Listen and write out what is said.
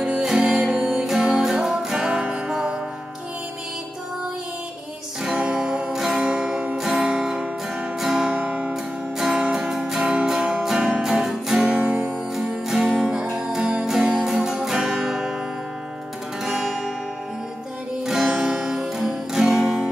える喜びも君と一緒。いつまでも二人。